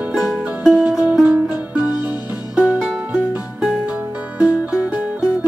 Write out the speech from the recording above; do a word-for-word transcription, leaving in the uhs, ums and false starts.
(no speech)